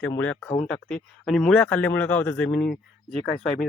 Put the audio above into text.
त्या मुळ्या खाऊन टाकते. आणि मुळ्या खाल्ल्यामुळे काय होतं, जमिनी जे काय सोयाबीन.